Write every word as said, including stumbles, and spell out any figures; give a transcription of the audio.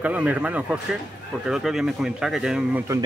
A mi hermano Jorge, porque el otro día me comentaba que tiene un montón de